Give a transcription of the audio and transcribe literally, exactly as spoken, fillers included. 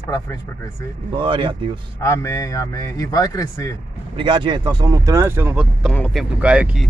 Pra frente para crescer. Glória a Deus. Amém, amém. E vai crescer. Obrigado, gente. Nós estamos no trânsito, eu não vou tomar o tempo do Caio aqui.